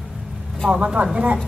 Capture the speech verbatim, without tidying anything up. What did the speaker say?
บอกมาก่อนก็ได้